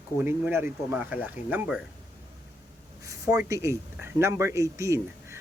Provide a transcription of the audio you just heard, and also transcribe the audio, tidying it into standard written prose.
Kunin mo na rin po, mga kalaki. Number 48, number 18,